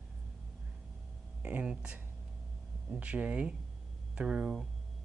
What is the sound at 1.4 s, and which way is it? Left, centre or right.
Speech, centre.